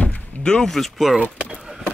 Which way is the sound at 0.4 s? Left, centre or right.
Left.